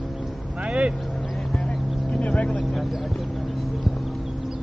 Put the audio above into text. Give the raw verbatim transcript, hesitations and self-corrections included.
Nine eight. Give me a regular.